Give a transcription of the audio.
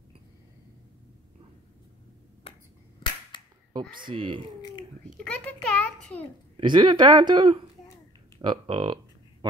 Oopsie. You got the tattoo. Is it a tattoo? Yeah. Uh-oh.